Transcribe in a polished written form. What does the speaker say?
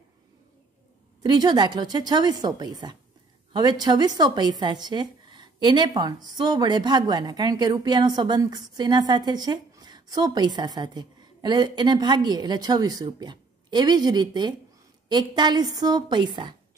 ત્રીજો દાખલો છે 2600 પૈસા. હવે 2600 પૈસા છે એને પણ 100 વડે ભાગવાના, કારણ કે રૂપિયાનો સંબંધ શેના સાથે છે? 100 પૈસા સાથે. એટલે એને ભાગીએ એટલે 26 રૂપિયા. એવી જ રીતે 4100 પૈસા.